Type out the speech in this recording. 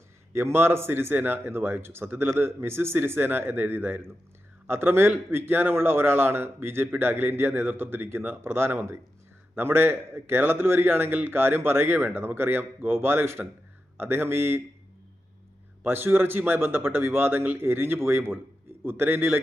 MRS Sirisena എന്ന് വായിച്ചു. സത്യത്തിൽ അത് മിസ്സിസ് സിരിസേന എന്ന് എഴുതിയതായിരുന്നു. അത്രമേൽ വിജ്ഞാനമുള്ള ഒരാളാണ് BJPയുടെ അഖിലേന്ത്യാ നേതൃത്വത്തിലിരിക്കുന്ന പ്രധാനമന്ത്രി. നമ്മുടെ കേരളത്തിൽ വരികയാണെങ്കിൽ കാര്യം പറയുകയേ വേണ്ട. നമുക്കറിയാം, ഗോപാലകൃഷ്ണൻ അദ്ദേഹം ഈ പശു ഇറച്ചിയുമായി ബന്ധപ്പെട്ട വിവാദങ്ങൾ എരിഞ്ഞു പുകയുമ്പോൾ ഉത്തരേന്ത്യയിലെ